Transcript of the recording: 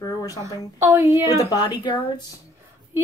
Or something. Oh, yeah. With the bodyguards.